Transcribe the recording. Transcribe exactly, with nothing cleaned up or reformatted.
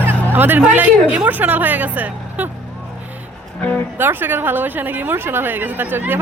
আমাদের মিলাই ইমোশনাল হয়ে গেছে, দর্শকের ভালোবাসা নাকি ইমোশনাল হয়ে গেছে, তার চোখ দিয়ে।